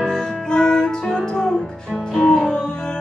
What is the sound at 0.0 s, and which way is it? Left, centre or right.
Music, centre.